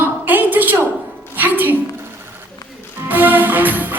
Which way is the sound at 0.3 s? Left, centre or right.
Right.